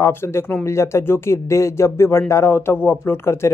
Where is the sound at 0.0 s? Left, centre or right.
Left.